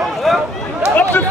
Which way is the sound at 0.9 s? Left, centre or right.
Left.